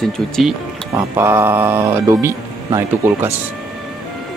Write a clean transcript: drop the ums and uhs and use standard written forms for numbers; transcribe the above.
Mesin cuci, apa dobi. Nah, itu kulkas.